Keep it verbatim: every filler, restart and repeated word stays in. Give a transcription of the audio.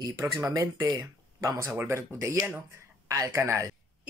Y próximamente vamos a volver de lleno al canal.